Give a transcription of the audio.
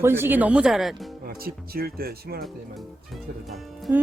번식이 너무 잘해. 집 지을 때 심어놨더니만 전체를 다.